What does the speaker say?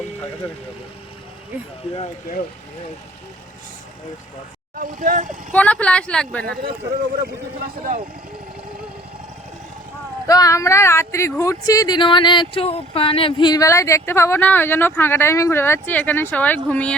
কোনো ফ্ল্যাশ লাগবে না। তো আমরা রাত্রি ঘুরছি, দিনে মানে একটু মানে ভিড় বেলায় দেখতে পাবো না, ওই জন্য ফাঁকা টাইমে ঘুরে বেড়াচ্ছি। এখানে সবাই ঘুমিয়ে।